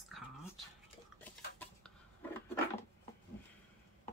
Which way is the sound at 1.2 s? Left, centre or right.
Centre.